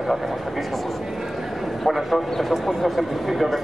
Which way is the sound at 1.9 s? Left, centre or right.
Centre.